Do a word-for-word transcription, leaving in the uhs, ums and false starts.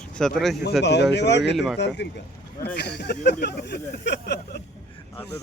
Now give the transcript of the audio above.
सतराशे सत्तेचाळीस रुपये गेली माका.